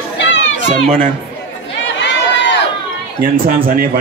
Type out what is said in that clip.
Sanibona. Ngiyanithanda neva.